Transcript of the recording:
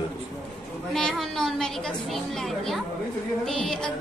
میں ہن non medical stream لے رہی ہاں تے۔